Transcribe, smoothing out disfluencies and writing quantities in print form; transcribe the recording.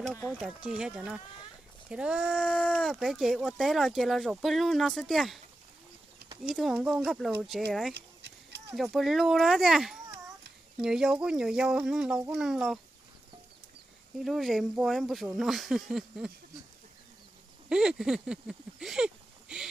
Nó có chả chi hết cho nó. Thì đó bé chị ô té là chị là rộp bên luôn nó sẽ tia. Ít thôi không gặp lâu chị đấy. Rộp bên luôn đó tia. Nhiều dâu cũng nhiều dâu, nâng lâu cũng nâng lâu. Đi đu rèm bò em bù số nó.